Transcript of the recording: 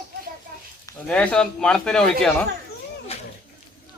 ലേശം മണത്തിന് ഒഴിക്കുകയാണ്.